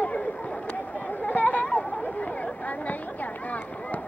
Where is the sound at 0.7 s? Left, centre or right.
Left.